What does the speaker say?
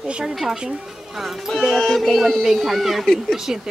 They started talking. They went to big time therapy. Is she in